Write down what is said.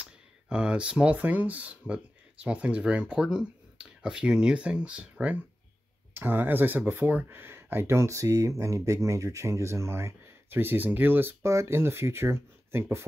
Small things, but small things are very important. A few new things, right? As I said before, I don't see any big major changes in my 3-season gear list, but in the future, I think before